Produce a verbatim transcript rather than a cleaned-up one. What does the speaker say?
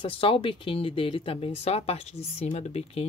Só o biquíni dele também, só a parte de cima do biquíni.